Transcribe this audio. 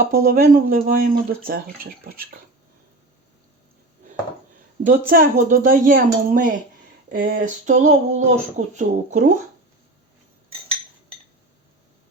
А половину вливаємо до цього черпачка. До цього додаємо ми столову ложку цукру.